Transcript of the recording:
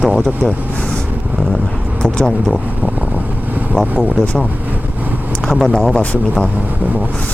또 어저께 복장도 왔고 그래서 한번 나와봤습니다. 뭐.